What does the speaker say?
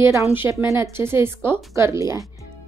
ये round shape मैंने अच्छे से इसको कर लिया है।